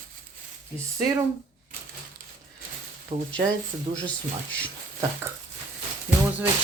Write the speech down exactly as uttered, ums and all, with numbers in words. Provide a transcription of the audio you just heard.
Із сиром получається дуже смачно. Так. Ну, звичайно.